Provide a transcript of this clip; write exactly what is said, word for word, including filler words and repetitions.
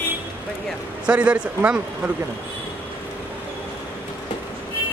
But yeah. Sir इधर sir, ma'am रुकिए ना।